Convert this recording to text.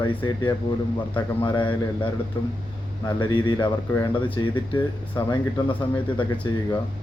പൈസ കിട്ടിയാൽ പോലും ഭർത്താക്കന്മാരായാലും എല്ലാവരുടെ നല്ല രീതിയിൽ അവർക്ക് വേണ്ടത് ചെയ്തിട്ട് സമയം കിട്ടുന്ന സമയത്ത് ഇതൊക്കെ ചെയ്യുക.